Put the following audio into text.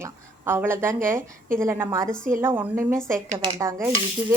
அவ்வளோதாங்க. இதில் நம்ம அரிசியெல்லாம் ஒன்றுமே சேர்க்க வேண்டாங்க. இதுவே.